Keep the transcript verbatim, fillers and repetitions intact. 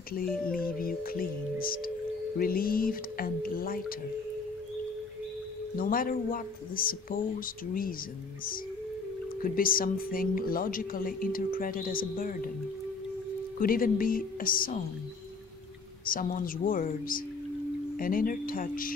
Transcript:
Leave you cleansed, relieved and lighter. No matter what the supposed reasons, could be something logically interpreted as a burden, could even be a song, someone's words, an inner touch.